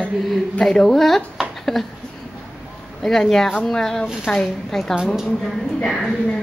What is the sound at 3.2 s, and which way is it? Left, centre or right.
A woman's voice, centre.